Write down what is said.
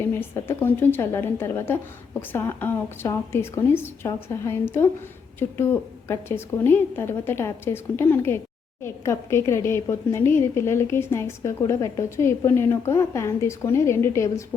Minutes తర్వాత కొంచెం చల్లారిన తర్వాత ఒక చాక్ తీసుకొని చాక్ సహాయంతో చుట్టూ కట్ చేసుకొని తర్వాత ట్యాప్ చేసుకుంటే మనకి egg cup cake ready అయిపోతుందండి. ఇది పిల్లలకి స్నాక్స్గా కూడా పెట్టవచ్చు. ఇప్పుడు నేను ఒక ప్యాన్ తీసుకొని 2 టేబుల్ స్పూన్.